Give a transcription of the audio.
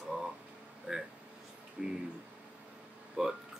네. 뭐.